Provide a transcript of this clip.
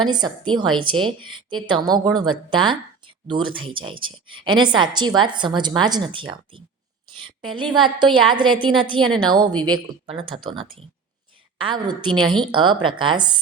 શક્તિ હોય છે તે તમોગુણ વધતા દૂર થઈ જાય છે. એને સાચી વાત સમજમાં જ નથી આવતી. પહેલી વાત તો યાદ રહેતી નથી અને નવો વિવેક ઉત્પન્ન થતો નથી. આ વૃત્તિને અહીં અપ્રકાશ.